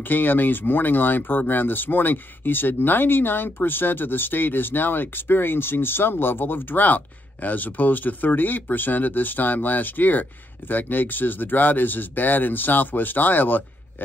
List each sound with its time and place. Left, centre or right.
0.1 s speech: left